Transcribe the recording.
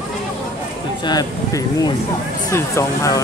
现在比目鱼、刺中还有。